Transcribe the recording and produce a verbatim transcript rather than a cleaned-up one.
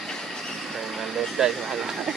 Dengan lodai malah.